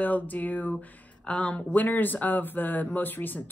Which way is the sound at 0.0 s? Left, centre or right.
Left.